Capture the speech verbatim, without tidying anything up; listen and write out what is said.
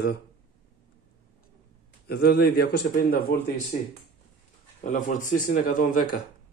Εδώ. Εδώ λέει διακόσια πενήντα βολτ έι σι. Αλλά φορτιστής είναι εκατόν δέκα.